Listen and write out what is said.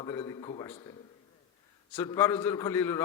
আমাদের এদিক খুব আসতেন। সুটপার হুজুর খলিলুর।